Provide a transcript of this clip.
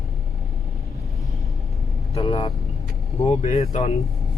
ตลาดโบเบตอน